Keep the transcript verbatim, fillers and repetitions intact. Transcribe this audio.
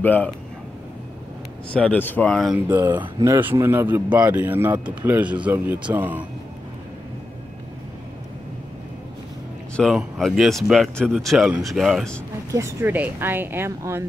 About satisfying the nourishment of your body and not the pleasures of your tongue. So I guess back to the challenge, guys. Like yesterday, I am on.